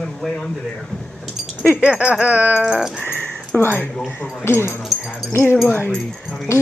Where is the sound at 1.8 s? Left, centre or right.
Right.